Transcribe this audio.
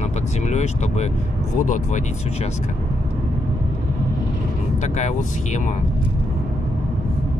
Под землей, чтобы воду отводить с участка. Такая вот схема.